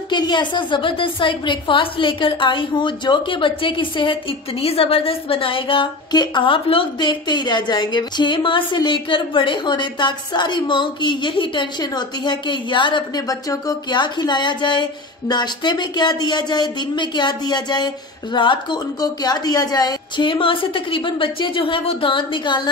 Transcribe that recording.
के लिए ऐसा जबरदस्त सा एक ब्रेकफास्ट लेकर आई हूँ जो कि बच्चे की सेहत इतनी जबरदस्त बनाएगा कि आप लोग देखते ही रह जाएंगे। 6 माह से लेकर बड़े होने तक सारी माओ की यही टेंशन होती है कि यार अपने बच्चों को क्या खिलाया जाए, नाश्ते में क्या दिया जाए, दिन में क्या दिया जाए, रात को उनको क्या दिया जाए। 6 माह से तकरीबन बच्चे जो हैं वो दांत निकालना।